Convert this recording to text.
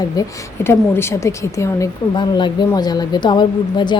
লাগবে। এটা মুড়ির সাথে খেতে অনেক ভালো লাগবে, মজা লাগবে। তো আমার বুট ভাজি।